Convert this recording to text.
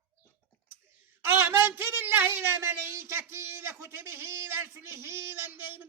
Âmentü billahi ve melâiketihi ve kutubihi ve rusulihi vel yevmil.